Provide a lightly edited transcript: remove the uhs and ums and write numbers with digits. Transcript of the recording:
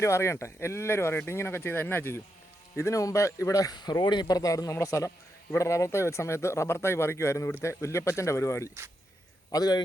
അറിയട്ടെ, എല്ലാവരും അറിയട്ടെ, ഇങ്ങനെയൊക്കെ ചെയ്താൽ എന്നാ ചെയ്യും. ഇതിനു മുമ്പ് ഇവിടെ റോഡിനിപ്പുറത്തായിരുന്നു നമ്മുടെ സ്ഥലം. ഇവിടെ റബ്ബർ തൈ വെച്ച സമയത്ത് റബ്ബർ തൈ പറിക്കുമായിരുന്നു ഇവിടുത്തെ വല്യപ്പച്ചന്റെ പരിപാടി. അത് കഴിഞ്ഞ്.